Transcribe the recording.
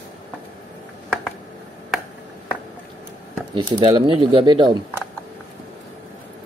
Isi dalamnya juga beda, Om.